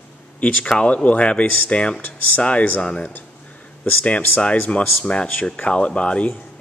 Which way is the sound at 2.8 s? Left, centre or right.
Centre.